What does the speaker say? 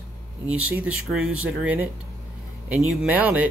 And you see the screws that are in it, and you mount it.